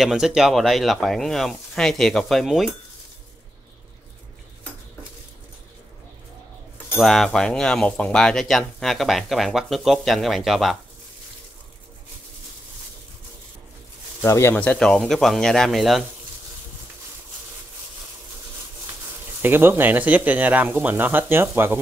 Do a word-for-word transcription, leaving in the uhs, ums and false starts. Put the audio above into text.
Giờ mình sẽ cho vào đây là khoảng hai thìa cà phê muối và khoảng một phần ba trái chanh ha các bạn. Các bạn vắt nước cốt chanh các bạn cho vào. Rồi bây giờ mình sẽ trộn cái phần nha đam này lên. Thì cái bước này nó sẽ giúp cho nha đam của mình nó hết nhớt và cũng